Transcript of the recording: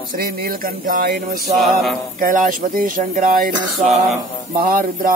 श्री नीलकंठाय नमः स्वाहा। कैलाशपति शंकराय नमः स्वाहा। महारुद्रा।